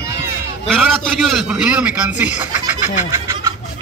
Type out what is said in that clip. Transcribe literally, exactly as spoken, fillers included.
Pero ahora tú ayúdales porque yo ya me cansé.